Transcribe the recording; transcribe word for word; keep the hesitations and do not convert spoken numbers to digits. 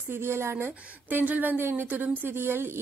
சீரியலான தென்றல் வந்து என்னை தொடும் சீரியல்.